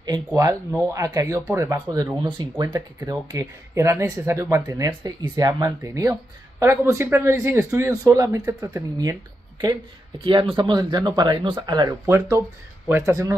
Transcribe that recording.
En cual no ha caído por debajo de los 1.50, que creo que era necesario mantenerse y se ha mantenido. Ahora, como siempre, analicen, estudien solamente entretenimiento, ¿ok? Aquí ya nos estamos entrando para irnos al aeropuerto. Voy a estar haciendo